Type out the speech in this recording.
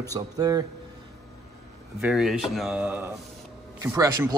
Up there, variation of compression.